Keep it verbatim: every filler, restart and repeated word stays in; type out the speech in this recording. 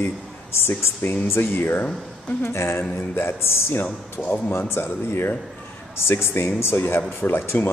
Six themes a year, and, and that's you know twelve months out of the year, six themes. So you have it for like two months.